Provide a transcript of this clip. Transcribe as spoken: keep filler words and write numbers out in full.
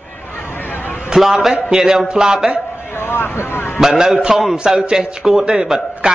ធ្លាប់ទេញាតិញោមធ្លាប់ទេ? បើនៅធំមិនសូវចេះឈួតទេបើ។